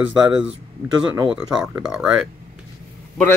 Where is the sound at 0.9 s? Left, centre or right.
Centre.